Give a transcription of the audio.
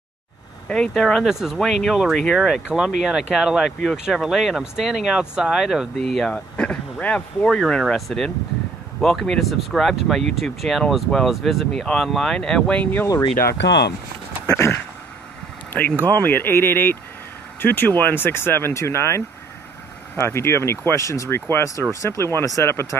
Hey there, this is Wayne Ulery here at Columbiana Cadillac Buick Chevrolet, and I'm standing outside of the RAV4 you're interested in. Welcome you to subscribe to my YouTube channel as well as visit me online at wayneulery.com. You can call me at 888-221-6729. If you do have any questions, requests, or simply want to set up a time.